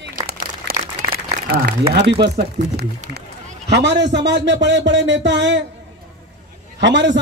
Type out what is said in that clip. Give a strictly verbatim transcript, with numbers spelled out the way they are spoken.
हाँ, यहाँ भी बस सकती थी। हमारे समाज में बड़े बड़े नेता हैं, हमारे।